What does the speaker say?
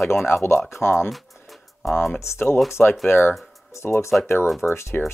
I go on apple.com, it still looks like they're reversed here.